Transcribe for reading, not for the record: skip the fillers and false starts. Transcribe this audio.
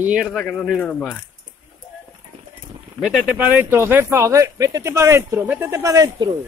Mierda que no es ni normal. Métete para adentro, Zefa, joder. Métete para adentro, métete para adentro.